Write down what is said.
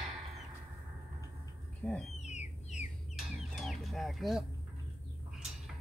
Okay, tighten it back up.